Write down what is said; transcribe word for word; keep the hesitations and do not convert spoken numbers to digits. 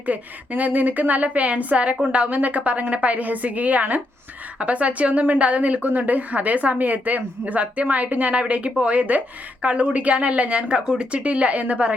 നിങ്ങൾ നിനക്ക് നല്ല ഫാൻസാരൊക്കെ ഉണ്ടാവുമെന്നൊക്കെ പറഞ്ഞിങ്ങനെ പരിഹസിക്കുകയാണ്. അപ്പൊ സച്ചി ഒന്നും മിണ്ടാതെ നിൽക്കുന്നുണ്ട്. അതേ സമയത്ത് സത്യമായിട്ട് ഞാൻ അവിടേക്ക് പോയത് കള്ളു കുടിക്കാനല്ല, ഞാൻ കുടിച്ചിട്ടില്ല എന്ന് പറയും.